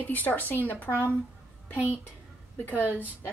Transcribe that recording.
If you start seeing the prime paint, because